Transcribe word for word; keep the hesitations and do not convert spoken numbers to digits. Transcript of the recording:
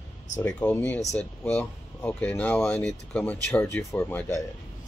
So they called me and said, well, okay, now I need to come and charge you for my diet.